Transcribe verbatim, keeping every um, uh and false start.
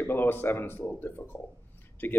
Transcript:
Below a seven is a little difficult to get.